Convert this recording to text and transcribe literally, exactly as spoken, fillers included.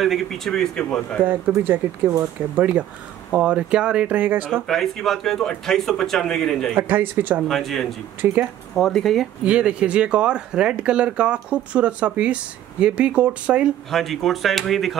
देखिए पीछे भी इसके वर्क आएगा, बैक पे भी जैकेट के वर्क है, बढ़िया। और क्या रेट रहेगा इसका? अगर प्राइस की बात करें तो अट्ठाईस सौ पचानवे की रेंज आएगी। अट्ठाईस पचानवे। हाँ जी हाँ जी। ठीक है, और दिखाइए। ये देखिए जी एक और रेड कलर का खूबसूरत सा पीस, ये भी कोट स्टाइल। हाँ जी, कोट स्टाइल में ही दिखा।